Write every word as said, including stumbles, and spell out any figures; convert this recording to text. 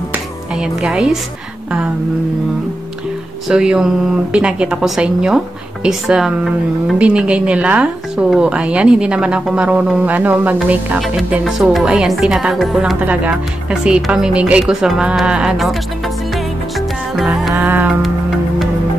Ayan guys. Um, so yung pinakita ko sa inyo is um, binigay nila. So ayan, hindi naman ako marunong ano mag-makeup, and then so ayan, tinatago ko lang talaga kasi pamimigay ko sa mga ano, sa mga um,